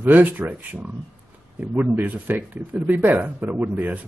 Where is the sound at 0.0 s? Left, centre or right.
Right.